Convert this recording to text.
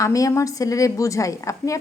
আমি আমার ছেলেরে বুঝাই, আপনি।